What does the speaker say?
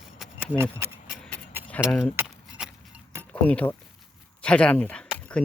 하면서 자라는 콩이 더 잘 자랍니다.